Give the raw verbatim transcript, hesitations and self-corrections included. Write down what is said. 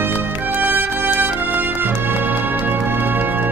(no speech)